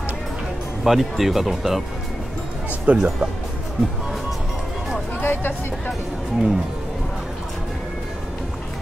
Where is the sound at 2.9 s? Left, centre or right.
Right.